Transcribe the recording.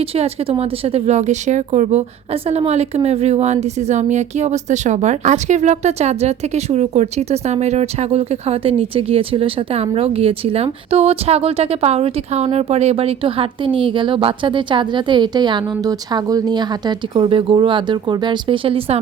কিছু আজকে তোমাদের সাথে ভ্লগে শেয়ার করব। আসসালামু আলাইকুম everyone, this is Amiya. কি অবস্থা সবার? আজকের ভ্লগটা চাঁদ রাত থেকে শুরু করছি। তো সামের ওর ছাগলকে খাওয়াতে নিচে গিয়েছিল, সাথে আমরাও গিয়েছিলাম। তো ও ছাগলটাকে পাউরুটি খাওয়ানোর পরে এবার একটু হাঁটতে নিয়ে গেল। বাচ্চাদের চাঁদ রাতে এটাই আনন্দ, ছাগল নিয়ে হাঁটাহাঁটি করবে, গরু আদর করবে। আর স্পেশালি।